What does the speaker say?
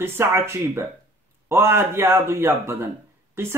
Qiso cajiiba oo aad iyo aada u yaab badan.